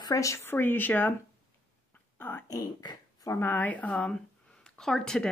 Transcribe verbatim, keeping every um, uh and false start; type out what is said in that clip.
Fresh Freesia uh, ink for my um, card today.